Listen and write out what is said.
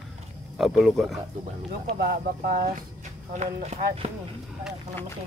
Apa luka? Luka bekas kanan ini, kena mesin.